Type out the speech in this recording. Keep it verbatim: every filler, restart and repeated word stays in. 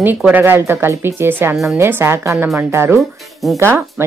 అన్ని కూరగాయలతో కలిపి చేసే అన్నంనే శాకాన్నం అంటారు. ఇంకా.